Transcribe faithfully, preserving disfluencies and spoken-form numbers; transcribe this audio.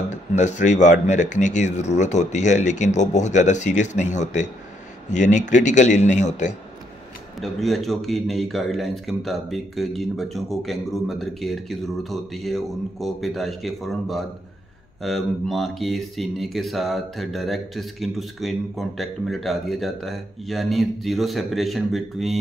Nursery ward में रखने की ज़रूरत होती है, लेकिन वो बहुत ज़्यादा सीरियस नहीं होते, यानी क्रिटिकल इल नहीं होते। W H O की नई गाइडलाइंस के मुताबिक जिन बच्चों को kangaroo mother care की ज़रूरत होती है, उनको पैदाइश के फ़ौरन बाद माँ की सीने के साथ direct skin to skin contact में लिटा दिया जाता है, यानी zero separation between.